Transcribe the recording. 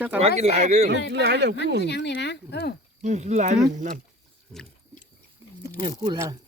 มากินหลายเด้อ กินหลายเด้อ มันคือหยังนี่นะ เออ กินหลายเลยนั่น นี่กูแล้ว